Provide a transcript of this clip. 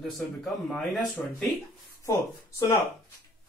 This will become minus 24. So now